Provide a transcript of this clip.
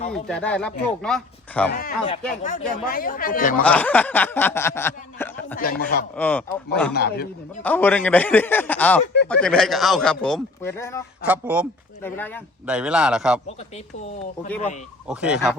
ที่จะได้รับโชคเนาะ ครับ เอาแจ้งแจ้งบ่ แจ้งมาครับ แจ้งมาครับ เออ เอา ไม่เห็นหน้าพี่ เอาบ่ได้ไงได้เอาจังไดก็เอาครับผม เปิดเลยเนาะ ครับผม ได้เวลายัง ได้เวลาแล้วครับ ปกติปู โอเคบ่ โอเคครับ